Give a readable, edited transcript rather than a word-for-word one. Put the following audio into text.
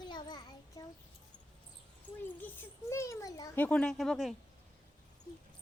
फुल दिसत नाही मला. हे कोण आहे? हे बघ हे.